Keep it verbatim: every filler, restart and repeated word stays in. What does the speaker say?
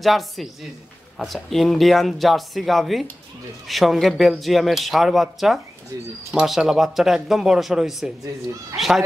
Jersey. জি জি। আচ্ছা, Indian jersey গাভী, সঙ্গে বেলজিয়ামের ষাঁড় বাচ্চা। জি জি। মাশাআল্লাহ, বাচ্চাটা একদম বড় সড় হইছে। জি জি।